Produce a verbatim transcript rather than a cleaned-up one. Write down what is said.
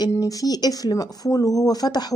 ان في قفل مقفول وهو فتحه.